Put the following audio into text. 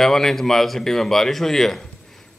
7 inch mile city में बारिश हुई है।